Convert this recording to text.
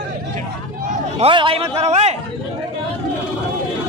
ओए भाई मत करो भाई।